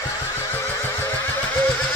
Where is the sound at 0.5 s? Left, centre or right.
Left.